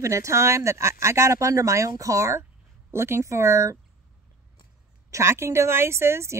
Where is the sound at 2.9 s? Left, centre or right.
Right.